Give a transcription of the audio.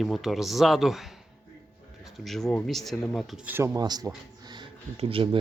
Мотор ззаду. Тобто тут живого місця нема, тут все масло. Тут же ми.